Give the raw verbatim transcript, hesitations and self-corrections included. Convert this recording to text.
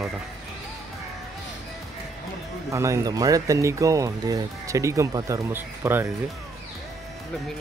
தான். ஆனால் இந்த மழை தண்ணிக்கும் இந்த செடிக்கும் பார்த்தா ரொம்ப சூப்பராக இருக்குது.